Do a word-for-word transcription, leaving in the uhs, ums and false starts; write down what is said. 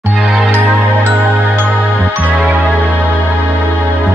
(no speech)